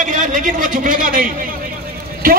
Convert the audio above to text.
गया, लेकिन वो झुकेगा नहीं। क्यों?